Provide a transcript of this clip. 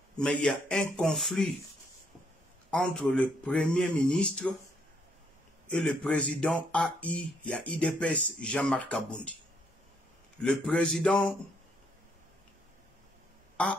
Mais il y a un conflit entre le Premier ministre et le président AI ya UDPS Jean-Marc Kabund. Le président a